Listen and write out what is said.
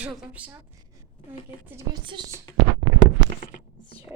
Oldum şu an. Bunu getir götür. Şöyle.